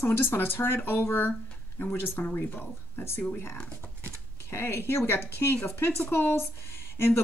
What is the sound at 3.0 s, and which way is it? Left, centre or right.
Speech, left.